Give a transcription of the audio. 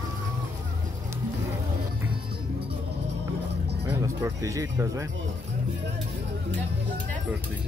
Ven las tortillitas, ven.